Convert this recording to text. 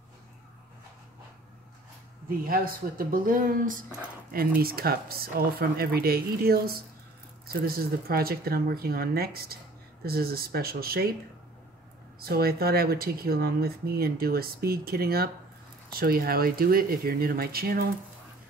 The house with the balloons, and these cups, all from Everyday eDeals. So this is the project that I'm working on next. This is a special shape. So I thought I would take you along with me and do a speed kitting up, show you how I do it if you're new to my channel.